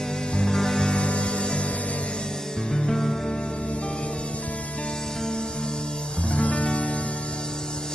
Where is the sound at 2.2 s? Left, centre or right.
Centre.